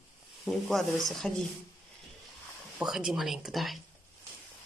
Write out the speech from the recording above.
Не укладывайся, ходи. Походи маленько, давай.